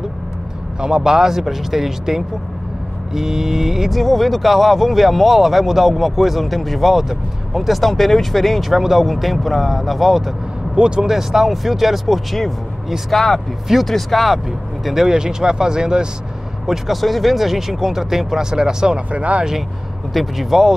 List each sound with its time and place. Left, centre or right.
0.7 s speech: centre
10.8 s speech: right
11.1 s speech: centre
14.9 s speech: centre
16.6 s speech: centre
18.9 s speech: right
20.2 s speech: centre